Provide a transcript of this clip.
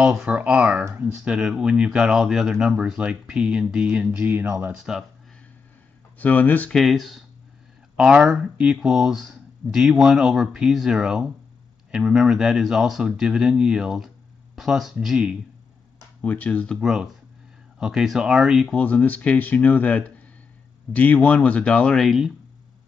For R instead of when you've got all the other numbers like P and D and G and all that stuff. So in this case, R equals D1 over P0, and remember that is also dividend yield, plus G, which is the growth. Okay, so R equals, in this case, you know that D1 was $1.80.